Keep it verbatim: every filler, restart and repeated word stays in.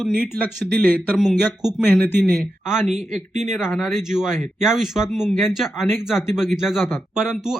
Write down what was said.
NEET लक्ष दिले तर मुंग्या खूप मेहनतीने आणि एकटीने राहणारे जीव आहेत. या विश्वात मुंग्यांच्या अनेक जाती बघितल्या जातात, परंतु.